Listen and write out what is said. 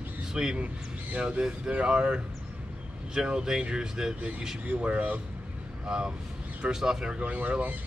Sweden, you know, there are general dangers that you should be aware of. First off, never go anywhere alone.